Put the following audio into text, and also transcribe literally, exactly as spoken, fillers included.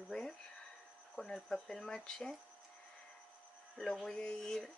Ver con el papel maché lo voy a ir.